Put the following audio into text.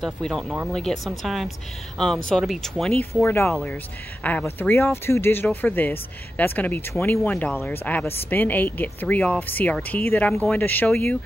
Stuff we don't normally get sometimes. So it'll be $24. I have a 3 off 2 digital for this. That's going to be $21. I have a spend 8 get 3 off CRT that I'm going to show you.